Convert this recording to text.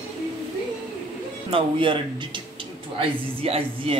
Now we are detecting to IgG, IgM.